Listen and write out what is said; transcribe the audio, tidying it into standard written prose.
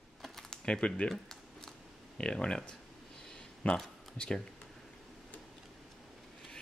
Can I put it there? Yeah, why not? No, I'm scared.